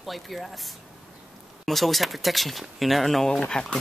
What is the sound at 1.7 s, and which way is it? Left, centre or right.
Speech, centre.